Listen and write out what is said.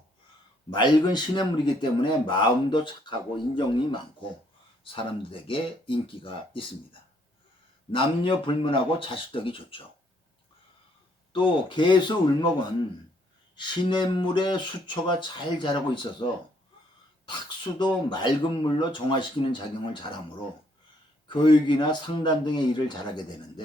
맑은 시냇물이기 때문에 마음도 착하고 인정이 많고 사람들에게 인기가 있습니다. 남녀 불문하고 자식덕이 좋죠. 또 계수 을목은 시냇물에 수초가 잘 자라고 있어서 탁수도 맑은 물로 정화시키는 작용을 잘하므로 교육이나 상담 등의 일을 잘하게 되는데.